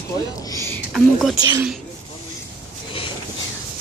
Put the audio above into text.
I'm gonna go tell him.